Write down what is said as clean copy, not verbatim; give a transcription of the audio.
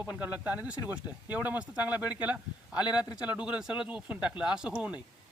Open करावं लागतं. आणि दुसरी गोष्ट, एवढं मस्त चांगला बेड केला, आले रात्रीच्याला डुगरन सगळंच उपसून टाकलं, असं होऊ नये.